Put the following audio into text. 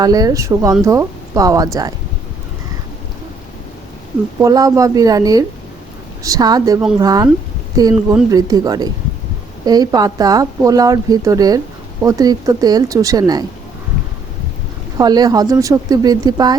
ডালের সুগন্ধ পাওয়া যায়। পোলাও বা বিরিয়ানির স্বাদ এবং ঘ্রাণ 3 গুণ বৃদ্ধি করে। এই পাতা পোলাওর ভিতরের অতিরিক্ত তেল চুষে নেয়, ফলে হজম শক্তি বৃদ্ধি পায়।